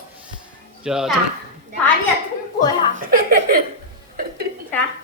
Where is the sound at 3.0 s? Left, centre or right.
Right.